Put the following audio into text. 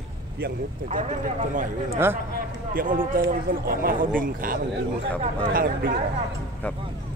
เพียงลุกแต่เป็นตัวน้อยอยู่ ฮะ เพียงเขาลุกแต่มันออกมาเขาดึงขามันดึง ครับ ถ้าดึงออก ครับ